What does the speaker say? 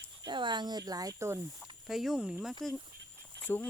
แต่ว่าเงิดหลายต้นพะยุงนี่มันคือ สูง